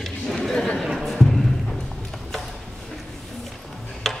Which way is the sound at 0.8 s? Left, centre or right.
Centre.